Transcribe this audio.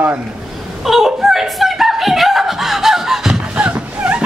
Oh, Princely Buckingham!